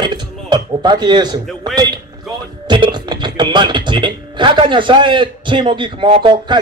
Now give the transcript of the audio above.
Praise the Lord. Opak Yesu. The way God deals with humanity Kaka Nyasaye timo gik moko ka.